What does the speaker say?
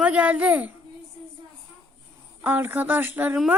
Geldi. Arkadaşlarıma.